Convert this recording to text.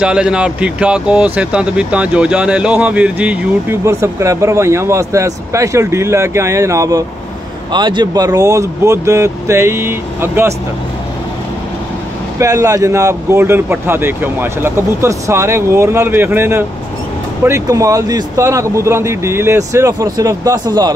چال ہے جناب؟ ٹھیک ٹھاک ہو؟ صحتاں طبیعتاں جو جان اے؟ لو ہاں ویر جی، یوٹیوبر سبسکرائبر بھائیاں واسطے سپیشل ڈیل لے کے آئے آں جناب۔ اج بروز بدھ 23 اگست، پہلا جناب گولڈن پٹھا دیکھیو ماشاءاللہ۔ کبوتر سارے غور نال ویکھنے نیں۔ بڑی کمال دی 17 کبوتراں دی ڈیل ہے، صرف اور صرف 10,000۔